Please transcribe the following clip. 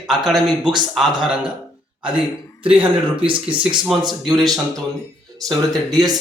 Academy books ఆధారంగా అది 300 రూపీస్కి 6 మంత్స్ డ్యూరేషన్తో ఉంది. సో ఎవరైతే డిఎస్సి